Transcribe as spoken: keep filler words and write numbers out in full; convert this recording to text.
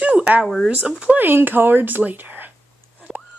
Two hours of playing cards later.